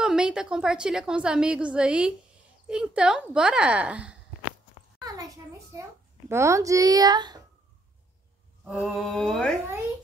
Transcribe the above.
Comenta, compartilha com os amigos aí. Então, bora! Ela já mexeu. Bom dia! Oi!